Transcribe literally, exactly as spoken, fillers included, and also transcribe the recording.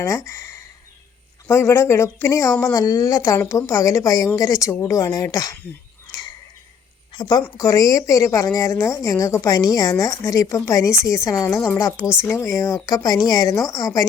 അപ്പോൾ ഇവിടെ വെളുപ്പിനെ ആകുമ്പോൾ നല്ല തണുപ്പും പകൽ ഭയങ്കര ചൂടുമാണ് കേട്ടോ. അപ്പം കുറേ പേര് പറഞ്ഞായിരുന്നു ഞങ്ങൾക്ക് പനിയാണ്. അന്നേരം ഇപ്പം പനി സീസണാണ്. നമ്മുടെ അപ്പൂസിനും ഒക്കെ പനിയായിരുന്നു. ആ പനി.